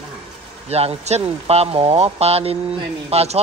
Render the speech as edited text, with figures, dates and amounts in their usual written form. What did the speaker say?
อย่างเช่นปลาหมอปลานิลปลาช่อน